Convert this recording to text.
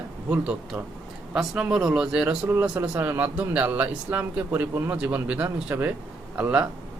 ভুল তথ্য। 5 নম্বর হলো যে রাসূলুল্লাহ সাল্লাল্লাহু আলাইহি ওয়াসাল্লামের মাধ্যম দিয়ে আল্লাহ ইসলামকে পরিপূর্ণ জীবন বিধান হিসাবে আল্লাহ